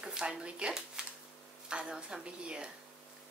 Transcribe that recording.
Gefallen, Rike. Also, was haben wir hier?